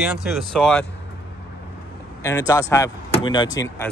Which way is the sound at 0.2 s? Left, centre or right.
Centre.